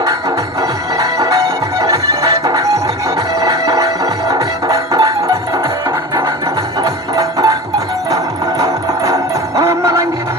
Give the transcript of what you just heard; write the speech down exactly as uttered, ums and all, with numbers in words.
మలంగి.